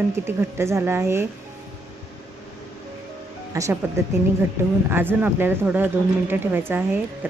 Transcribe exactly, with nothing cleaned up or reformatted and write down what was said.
किती घट्ट झालं आहे. अशा पद्धतीने घट्ट होऊन अजून आपल्याला थोडं दोन मिनटं ठेवायचं आहे. तर.